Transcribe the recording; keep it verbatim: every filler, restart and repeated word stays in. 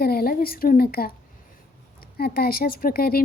करायला विसरू नका. आता अशाच प्रकारे.